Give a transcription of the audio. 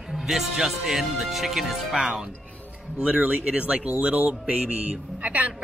This just in, the chicken is found. Literally, it is like little baby. I found.